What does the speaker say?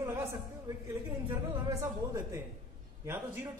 लगा सकते हो, लेकिन इन जनरल हम ऐसा बोल देते हैं, यहाँ तो जीरो।